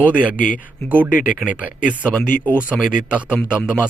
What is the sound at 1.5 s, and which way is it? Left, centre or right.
Speech, right.